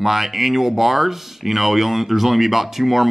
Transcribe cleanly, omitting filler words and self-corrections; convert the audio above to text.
My annual bars, you know, there's only be about 2 more